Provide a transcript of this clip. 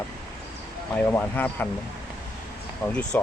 ไมล์ประมาณ 5,000 2.2